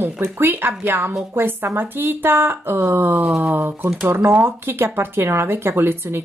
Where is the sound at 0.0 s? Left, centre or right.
Right.